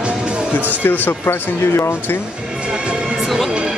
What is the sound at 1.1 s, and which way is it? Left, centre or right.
Speech, left.